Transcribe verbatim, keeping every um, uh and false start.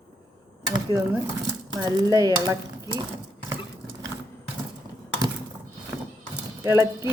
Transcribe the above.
നമുക്കിതൊന്ന് നല്ല ഇളക്കി ഇളക്കി.